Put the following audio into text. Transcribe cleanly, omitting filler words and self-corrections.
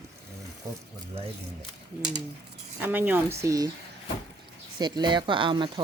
ครบหมดเลยนี่แหละ เอามาย้อมสี เสร็จแล้วก็เอามาทอ